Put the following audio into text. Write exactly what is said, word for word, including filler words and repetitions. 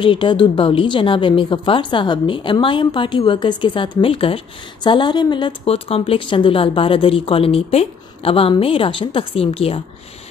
दूध बाउली जनाब एम ए गफ़ार साहब ने M I am party workers के साथ मिलकर सालार मिल्लत स्पोर्ट्स कॉम्प्लेक्स चंदूलाल बारादरी कॉलोनी पे अवाम में राशन तकसीम किया।